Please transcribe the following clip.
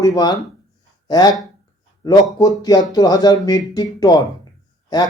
পরিমাণ 1,73,000 metric ton.